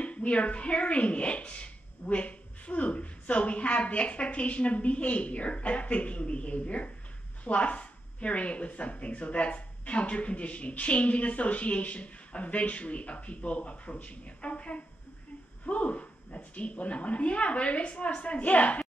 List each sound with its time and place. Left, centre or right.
0.0 s speech: left